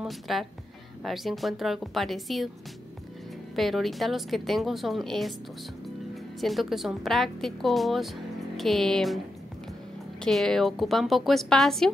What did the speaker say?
Mostrar, a ver si encuentro algo parecido. Pero ahorita los que tengo son estos. Siento que son prácticos, que ocupan poco espacio.